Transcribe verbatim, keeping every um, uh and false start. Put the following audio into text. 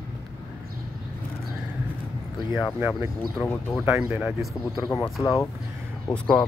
तो ये आपने अपने कबूतरों को दो टाइम देना है। जिस कबूतर को मसला हो उसको आप।